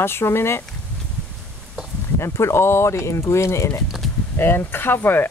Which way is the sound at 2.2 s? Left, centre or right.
Left.